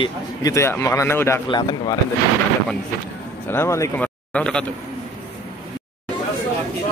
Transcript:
Gitu ya, makanannya udah kelihatan kemarin, jadi gimana kondisi. Assalamualaikum warahmatullahi wabarakatuh.